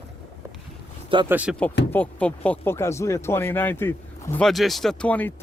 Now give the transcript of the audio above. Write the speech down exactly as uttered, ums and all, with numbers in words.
Tata się po, po, po, po, pokazuje dwa tysiące dziewiętnaście, dwadzieścia, dwadzieścia.